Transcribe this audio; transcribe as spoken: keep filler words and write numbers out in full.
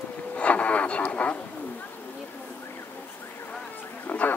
Седьмой чисто.